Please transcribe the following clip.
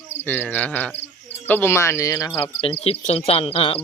นี่นะฮะ ก็ประมาณนี้นะครับ เป็นคลิปสั้นๆนะฮะ